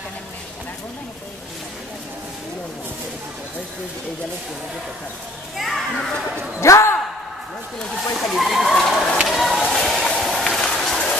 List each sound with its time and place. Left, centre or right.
5.6 s children playing: centre
6.6 s speech: left
7.8 s speech: centre
9.3 s a sound: centre